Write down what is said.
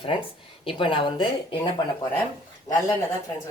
Friends, இப்போ நான் வந்து என்ன பண்ண போகிறேன், நல்லெண்ணெய் தான் ஃப்ரெண்ட்ஸ்.